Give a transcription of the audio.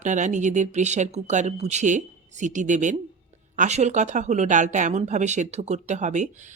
আপনারা নিজেদের pressure cooker বুঝে সিটি দেবেন। আসল কথা হলো ডালটা এমনভাবে সেদ্ধ করতে হবে।